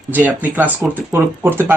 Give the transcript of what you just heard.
যে আপনি ক্লাস করতে করতে।